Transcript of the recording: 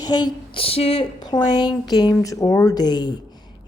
Hates playing games all day.